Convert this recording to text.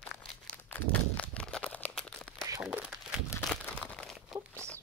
Shall we? Oops.